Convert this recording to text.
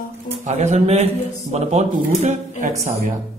आ गया समझ में? 1 upon 2 root x आ गया।